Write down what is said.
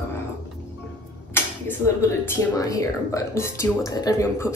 Go out. I guess a little bit of TMI here, but just deal with it. Everyone poops.